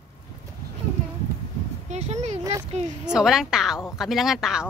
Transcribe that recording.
J'ai jamais une glace que je veux. So, walang tao. Kami lang ang tao.